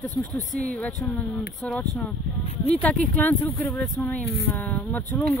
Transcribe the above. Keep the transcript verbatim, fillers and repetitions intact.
Da smo šli vsi več ali manj soročno. Ni takih klancev, kakor recimo, ne vem, Marcialonga.